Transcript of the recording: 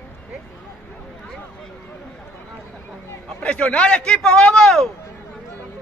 ¡A presionar, equipo, vamos!